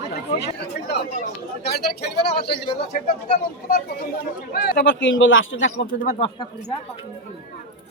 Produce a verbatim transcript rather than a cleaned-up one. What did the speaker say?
তারপর কিনবো লাস্টে দেখ কমতে দেবা দশটা কুড়ি টাকা।